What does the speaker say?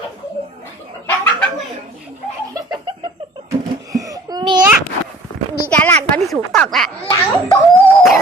เนี่ย มีการล้างตอนที่ถูกต้องละ หลังตู้